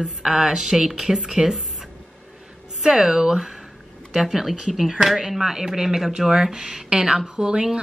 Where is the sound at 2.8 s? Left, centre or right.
Centre.